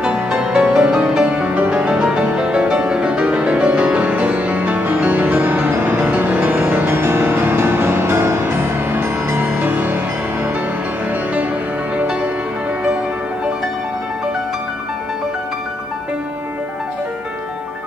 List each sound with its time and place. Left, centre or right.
0.0 s music: centre; by 6.6 s right
6.9 s music: right